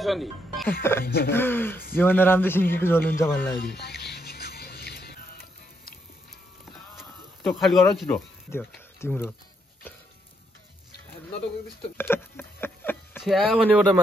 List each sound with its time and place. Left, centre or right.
0.0 s speech: centre
1.0 s a sound: left
1.3 s a man's voice: centre
3.5 s music: left
7.0 s speech: centre
12.0 s a sound: centre
13.2 s speech: centre